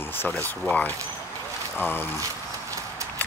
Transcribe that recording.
So that's why.